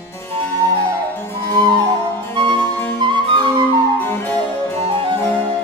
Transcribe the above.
(no speech)